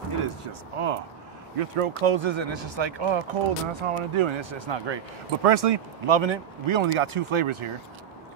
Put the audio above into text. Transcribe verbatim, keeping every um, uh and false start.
It is just, oh, your throat closes and it's just like, oh, cold, and that's all I wanna do, and it's, it's not great. But personally, loving it. We only got two flavors here.